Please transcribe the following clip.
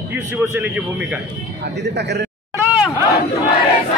ही शिवसेनेची भूमिका आहे. आदित्य ठाकरे.